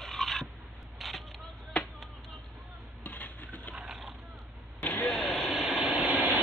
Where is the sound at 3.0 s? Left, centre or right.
Left.